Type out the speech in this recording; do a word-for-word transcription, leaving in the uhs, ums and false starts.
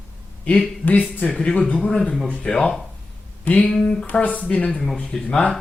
It list, 그리고 누구는 등록시켜요? 빙 크로스비는 등록시키지만.